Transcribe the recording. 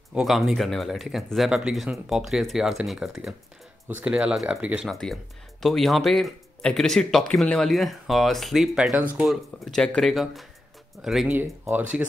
वो काम नहीं करने वाला है, ठीक है। Zap application POP3 S3R से नहीं करती है, उसके लिए अलग एप्लीकेशन आती है। तो यहाँ पे एक्यूरेसी टॉप की मिलने वाली है और स्लीप पैटर्न्स को चेक करेगा रिंग ये, और उसी के।